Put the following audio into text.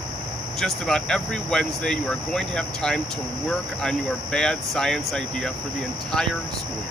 Just about every Wednesday, you are going to have time to work on your bad science idea for the entire school year.